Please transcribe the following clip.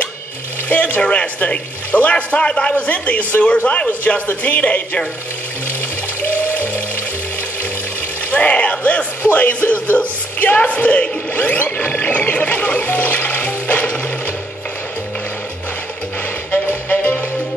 Interesting. The last time I was in these sewers, I was just a teenager. Man, this place is disgusting!